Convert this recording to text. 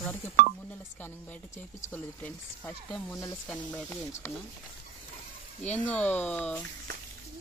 వరకు ఎప్పుడు 3 నెలల స్కానింగ్ బయట చేయించుకోలేదు friends. First time 3 నెలల స్కానింగ్ బయట చేయించుకున్నా. ఏందో.